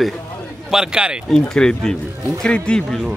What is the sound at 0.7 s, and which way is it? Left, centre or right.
Speech, centre.